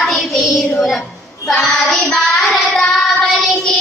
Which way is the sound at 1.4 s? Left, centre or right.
Centre.